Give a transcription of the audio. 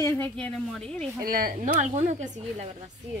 Se quiere morir, hijo. No, algunos que sí, la verdad, sí.